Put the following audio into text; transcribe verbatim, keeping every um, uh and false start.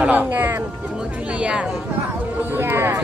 Ngàn. Julia. Julia.